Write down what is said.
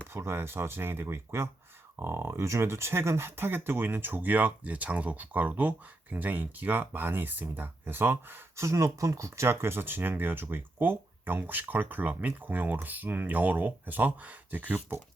프로에서 진행이 되고 있고요. 요즘에도 최근 핫하게 뜨고 있는 조기유학 장소 국가로도 굉장히 인기가 많이 있습니다. 그래서 수준 높은 국제학교에서 진행되어지고 있고 영국식 커리큘럼 및 공용어로 쓰는 영어로 해서 이제 교육